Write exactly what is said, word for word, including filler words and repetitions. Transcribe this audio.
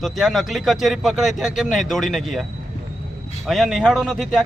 તો ત્યાં નકલી કચેરી પકડાય ત્યાં કેમ નહીં દોડીને ગયા? અહીંયા નિહાળો નથી ત્યાં.